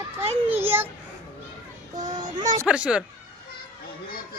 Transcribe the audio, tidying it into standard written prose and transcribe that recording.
पण एक फरशीवर.